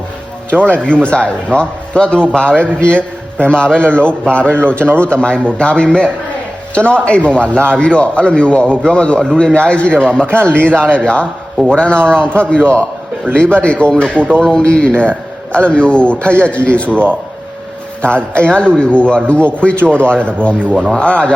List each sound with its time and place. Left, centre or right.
0.5 s a man's voice: left
13.3 s a man's voice: left
18.3 s a man's voice: left